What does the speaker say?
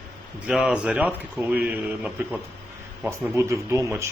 Для зарядки, коли, наприклад, вас не буде вдома.